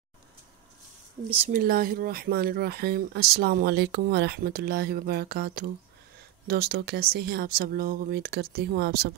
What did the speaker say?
बिस्मिल्लाहिर्रहमानिर्रहीम। अस्सलाम वालेकुम वरहमतुल्लाहि वबरकातुहू। दोस्तों, कैसे हैं आप सब लोग? उम्मीद करती हूँ आप सब।